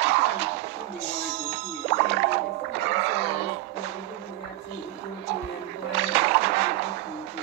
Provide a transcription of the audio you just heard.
If somebody says, well, the judge is absolutely guilty, then why is the death penalty?